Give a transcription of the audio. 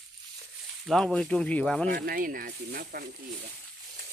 ลองเบิ่งจุ่มพี่ว่ามัน ปลาในนาสิมาฟังพี่วะ